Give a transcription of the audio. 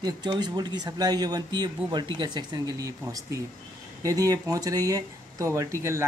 एक 24 वोल्ट की सप्लाई जो बनती है वो वर्टिकल सेक्शन के लिए पहुंचती है। यदि ये पहुंच रही है तो वर्टिकल।